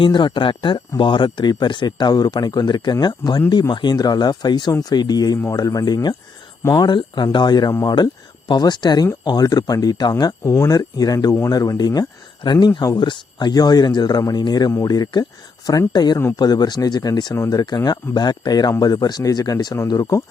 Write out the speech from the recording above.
Mahindra tractor Bharat reaper செட்டாக விற்பனைக்கு வந்திருக்குங்க. வண்டி மஹேந்திராவில் 575 DI model வண்டிங்க. Model 2000 model. Power steering alter பண்ணிட்டாங்க. ஓனர் இரண்டு ஓனர் வண்டிங்க. ரன்னிங் ஹவர்ஸ் 5000 சில்லற மணி நேரம் ஓடி இருக்கு. Front tyre 30% condition வந்திருக்குங்க. Back tyre 50% condition வந்திருக்கும்.